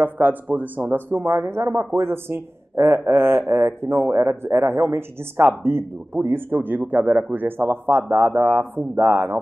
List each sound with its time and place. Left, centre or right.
0.0 s speech: right